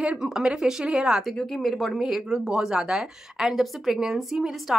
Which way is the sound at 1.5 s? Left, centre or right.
Centre.